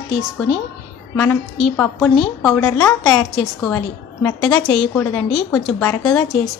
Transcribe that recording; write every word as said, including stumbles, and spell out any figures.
తీసుకుని మనం ఈ పప్పుల్ని పౌడర్లా తయారు చేసుకోవాలి. మెత్తగా చేయకూడదండి, కొంచెం బరకగా చేసుకు.